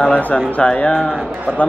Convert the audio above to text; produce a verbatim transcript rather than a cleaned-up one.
Alasan saya pertama.